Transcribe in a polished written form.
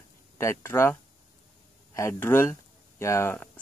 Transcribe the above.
Tetrahedral या।